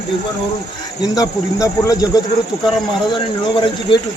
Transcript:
भिगवणवरून इंदापूर, इंदापूरला जगद्गुरू तुकाराम महाराज आणि निळोबारायांची भेट होती.